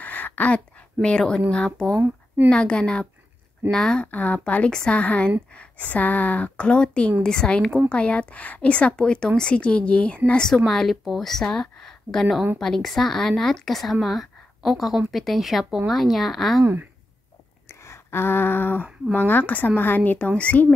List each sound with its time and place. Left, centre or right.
0.0 s a sound: left
1.0 s a woman's voice: centre
2.0 s speech: right
2.5 s a woman's voice: centre
4.1 s a woman's voice: left
10.7 s a woman's voice: centre
17.6 s a sound: left
19.1 s speech: left